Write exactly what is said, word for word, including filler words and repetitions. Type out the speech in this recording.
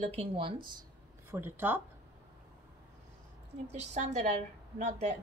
Looking ones for the top. If there's some that are not that.